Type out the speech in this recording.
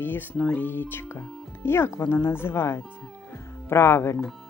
Звісно, річка. Як вона називається? Правильно,